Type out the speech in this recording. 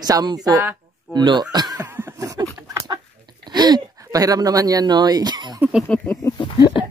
Sampo. Lo. Pahiram naman yan, Noy.